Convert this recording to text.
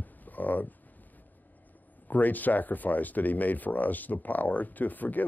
great sacrifice that he made for us the power to forgive.